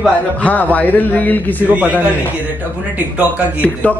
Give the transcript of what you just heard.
हाँ, viral reel किसी को पता नहीं है। अपने टिकटॉक का टिकटॉक।